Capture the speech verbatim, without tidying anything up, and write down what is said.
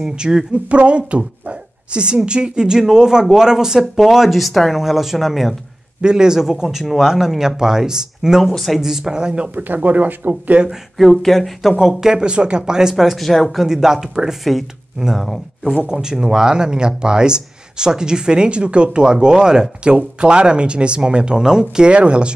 Sentir pronto, né? Se sentir que de novo agora você pode estar num relacionamento. Beleza, eu vou continuar na minha paz, não vou sair desesperado, ai não, porque agora eu acho que eu quero, porque eu quero. Então qualquer pessoa que aparece parece que já é o candidato perfeito. Não, eu vou continuar na minha paz, só que diferente do que eu tô agora, que eu claramente nesse momento eu não quero relacionamento,